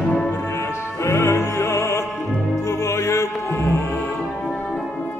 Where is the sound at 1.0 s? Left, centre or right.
Left.